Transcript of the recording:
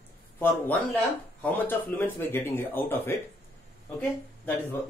For one lamp, how much of lumens we are getting out of it? Okay, that is